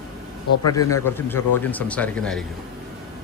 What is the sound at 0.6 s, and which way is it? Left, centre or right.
A man's voice, centre.